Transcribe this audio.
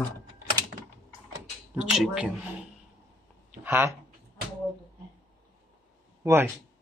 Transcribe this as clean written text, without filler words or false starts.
The chicken. Ha? Why?